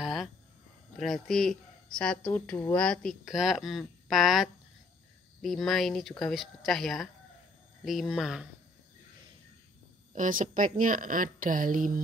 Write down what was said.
Berarti 1, 2, 3, 4, 5 ini juga wis pecah ya. 5. Speknya ada 5.